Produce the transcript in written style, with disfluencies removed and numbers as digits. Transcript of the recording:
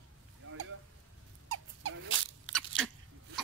Viens. Viens.